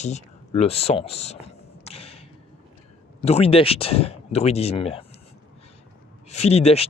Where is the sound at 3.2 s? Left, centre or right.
Left.